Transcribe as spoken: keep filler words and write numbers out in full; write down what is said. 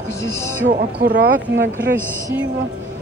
Здесь все аккуратно, красиво.